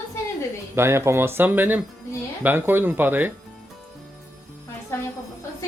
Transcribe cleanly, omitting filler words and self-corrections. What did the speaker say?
Senin de değil. Ben yapamazsam benim. Niye? Ben koydum parayı. Hayır, sen yapamazsan.